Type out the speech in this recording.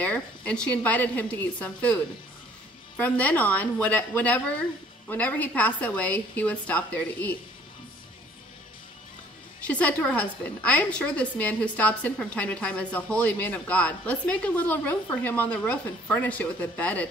There, and she invited him to eat some food. From then on, whenever he passed that way, he would stop there to eat. She said to her husband, "I am sure this man who stops in from time to time is a holy man of God. Let's make a little room for him on the roof and furnish it with a bed, a